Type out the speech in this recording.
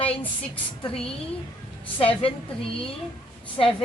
963 73 7.